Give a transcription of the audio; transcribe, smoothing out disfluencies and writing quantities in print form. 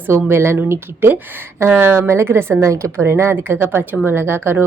சோம்பு எல்லாம் நுணுக்கிட்டு மிளகு ரசம் தான் வைக்க போகிறேன்னா அதுக்காக பச்சை மிளகா,